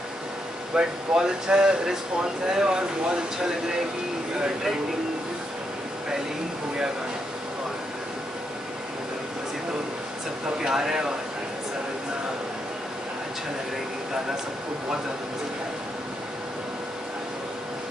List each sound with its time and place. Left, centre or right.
0.7 s speech: centre
10.6 s speech: centre